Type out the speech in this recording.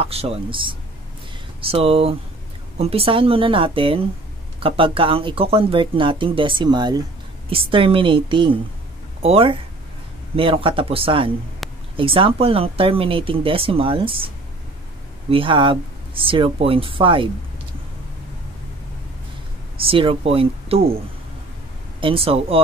Fractions. So, umpisahan muna natin kapag ka ang i-convert nating decimal is terminating or merong katapusan. Example ng terminating decimals, we have 0.5, 0.2, and so on.